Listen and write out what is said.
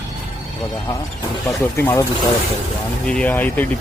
बघा, हा फुटपाथवरती माझा दुसरा रस्ता येतो आणि हा इथे.